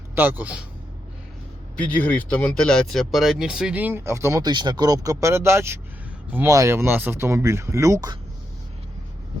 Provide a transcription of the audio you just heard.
Також підігрів та вентиляція передніх сидінь, автоматична коробка передач. Має в нас автомобіль люк.